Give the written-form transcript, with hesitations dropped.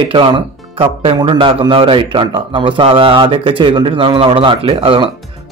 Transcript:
ഐറ്റമാണ് കപ്പയും കൊണ്ട് ഉണ്ടാക്കുന്ന ഒരു ഐറ്റമാണ് കേട്ടോ. നമ്മൾ സാധാ ആദ്യമൊക്കെ ചെയ്തുകൊണ്ടിരുന്നതാണ് നമ്മുടെ നാട്ടിൽ അതാണ്.